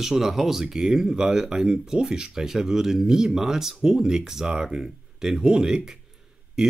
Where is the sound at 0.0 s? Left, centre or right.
Centre.